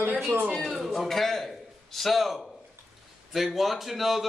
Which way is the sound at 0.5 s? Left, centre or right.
Centre.